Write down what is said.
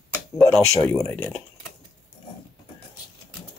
But I'll show you what I did.